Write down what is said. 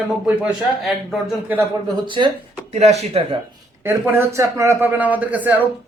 90 পয়সা, এক ডজন কেনা পড়বে হচ্ছে 83 টাকা। এরপরে হচ্ছে আপনারা পাবেন আমাদের কাছে আরো।